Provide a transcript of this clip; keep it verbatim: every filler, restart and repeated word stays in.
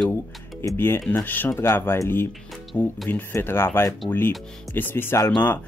Ou ebyen nan chan travay li pou vin fè travay pou li. Espesyalman.